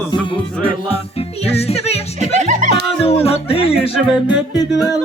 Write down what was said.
Розуму звела. Я ж тебе, я ж тебе. Підманула, ти ж мене підвела.